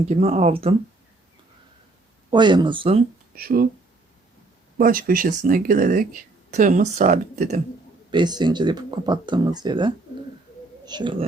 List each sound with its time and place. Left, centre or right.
0.0 s speech: right
2.3 s speech: centre
3.3 s speech: right
4.8 s speech: right
8.1 s speech: centre